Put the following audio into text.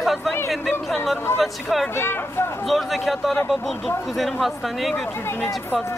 Enkazdan kendi imkanlarımızla çıkardık. Zor zekat araba bulduk. Kuzenim hastaneye götürdü. Necip Fazıl.